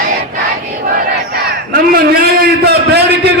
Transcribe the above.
ನಮ್ಮ ನ್ಯಾಯಯುತ ಬೇಡಿಕೆ.